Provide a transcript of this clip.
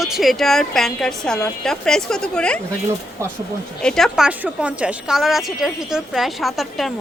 হচ্ছে এটার pan card সালোয়ারটা। প্রাইস কত করে? এটা গুলো 550। এটা 550। কালার আছে এটার ভিতর প্রায় 7-8টার।